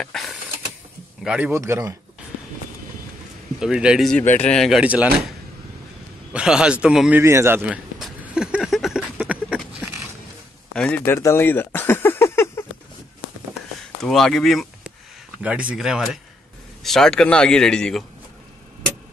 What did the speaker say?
गाड़ी बहुत गर्म है। तो अभी डैडी जी बैठ रहे हैं गाड़ी चलाने, और आज तो मम्मी भी हैं साथ में। हमें जी डर तो नहीं था। तो वो आगे भी गाड़ी सीख रहे हैं हमारे। स्टार्ट करना आ गई डैडी जी को।